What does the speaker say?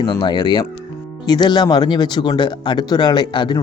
നന്നായി അറിയാം. ഇതെല്ലാം അറിഞ്ഞു വെച്ചുകൊണ്ട് അടുത്തൊരാളെ.